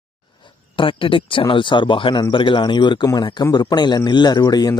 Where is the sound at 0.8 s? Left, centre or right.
Left.